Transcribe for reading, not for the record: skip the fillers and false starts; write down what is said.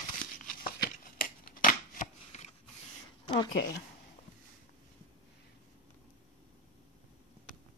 Okay.